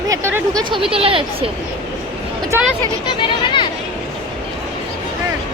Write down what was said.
ভেতরে ঢুকে ছবি তোলা যাচ্ছে। তো চলো সেদিকটা বেরোবে না। হ্যাঁ।